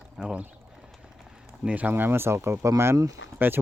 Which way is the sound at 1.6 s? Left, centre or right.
Right.